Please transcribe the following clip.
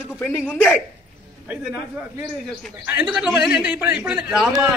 Pending ఉంది. అయితే నాకు క్లియర్ చేసేసుకుంటా. ఎందుకంటే ఇప్పుడు డ్రామా.